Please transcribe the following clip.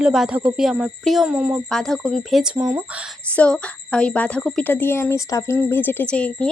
বাঁধাকপি, আমার প্রিয় মোমো বাঁধাকপি, ভেজ মোমো। সো ওই বাঁধাকপিটা দিয়ে আমি স্টাফিং ভেজে টেজে নিয়ে।